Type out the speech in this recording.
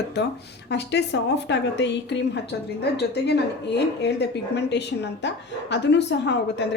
ಅಷ್ಟೇ ಸಾಫ್ಟ್ ಆಗುತ್ತೆ ಈ ಕ್ರೀಮ್ ಹಚ್ಚೋದ್ರಿಂದ. ಜೊತೆಗೆ ನಾನು ಏನು ಹೇಳಿದೆ ಪಿಗ್ಮೆಂಟೇಷನ್ ಅಂತ, ಅದನ್ನು ಸಹ ಹೋಗುತ್ತೆ. ಅಂದರೆ.